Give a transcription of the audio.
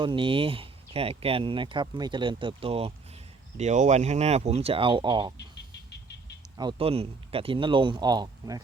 ต้นนี้แค่แกนนะครับ ไม่เจริญเติบโต เดี๋ยววันข้างหน้าผมจะเอาออก เอาต้นกระถินนรงค์ออกนะ